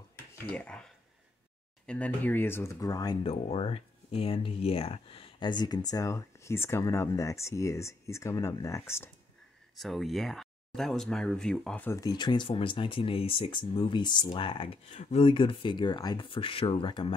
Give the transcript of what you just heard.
Yeah. And then here he is with Grindor. And yeah, as you can tell, he's coming up next. He's coming up next. So yeah. That was my review off of the Transformers 1986 movie Slag. Really good figure. I'd for sure recommend.